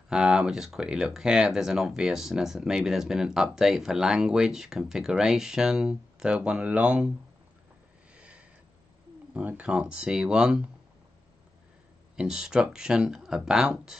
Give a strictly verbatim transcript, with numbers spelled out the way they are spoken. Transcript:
Uh, we'll just quickly look here. There's an obviousness that maybe there's been an update for language configuration. Third one along. I can't see one. Instruction about.